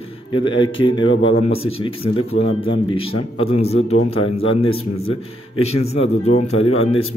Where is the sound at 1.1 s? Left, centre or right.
Left.